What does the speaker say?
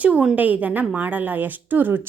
ಉಂಡೆ ಇದನ್ನು ಮಾಡಲ್ಲ, ಎಷ್ಟು ರುಚಿ.